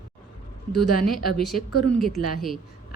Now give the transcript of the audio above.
दुधाने अभिषेक करून घेतला आहे.